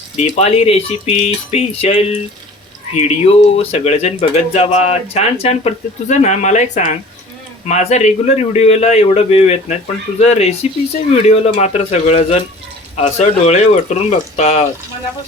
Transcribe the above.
Deepali recipe special video सगळेजण बघत जावा. छान छान. प्रत्येक तुझं ना, मला एक सांग, माझा रेग्युलर व्हिडिओला एवढं वेव येत नाही, पण तुझं रेसिपीच्या व्हिडिओला मात्र सगळेजण असं डोळे वटरून बघतात. मला पण.